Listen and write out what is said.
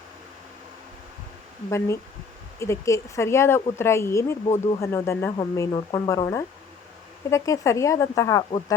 ಬನ್ನಿ, ಇದಕ್ಕೆ ಸರಿಯಾದ ಉತ್ತರ ಏನಿರ್ಬೋದು ಅನ್ನೋದನ್ನು ಒಮ್ಮೆ ನೋಡ್ಕೊಂಡು ಬರೋಣ. ಇದಕ್ಕೆ ಸರಿಯಾದಂತಹ ಉತ್ತರ.